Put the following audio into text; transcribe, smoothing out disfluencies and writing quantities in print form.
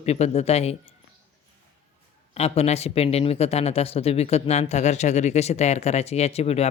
सोपी पद्धत आहे. आपण असे पेंडेंट विकत आणत असतो, ते विकत न आणता घरच्या घरी कसे तयार करायचे याचे व्हिडिओ.